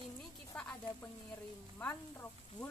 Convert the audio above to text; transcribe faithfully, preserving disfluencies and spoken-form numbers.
Ini kita ada pengiriman rockwool.